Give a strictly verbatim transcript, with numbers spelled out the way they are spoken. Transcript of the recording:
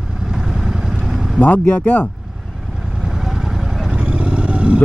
भाग गया क्या?